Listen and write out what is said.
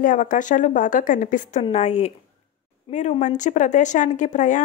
అవకాశాలు బాగా కనిపిస్తున్నాయి. మీరు మంచి ప్రదేశానికి ప్రయాణం.